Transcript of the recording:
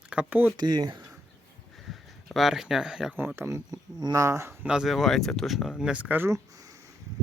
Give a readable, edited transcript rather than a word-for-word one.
Капот і верхня, як воно там називається, точно не скажу.